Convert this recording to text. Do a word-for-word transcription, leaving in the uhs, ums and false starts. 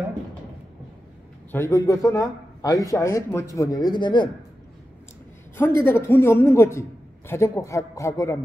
자, 이거, 이거 써놔. I wish I had much money. 왜 그러냐면, 현재 내가 돈이 없는 거지. 가정법 과- 과거란.